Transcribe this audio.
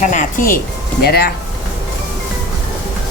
ขณะที่ เดี๋ยวนะ